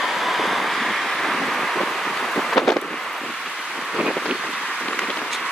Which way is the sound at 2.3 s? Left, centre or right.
Centre.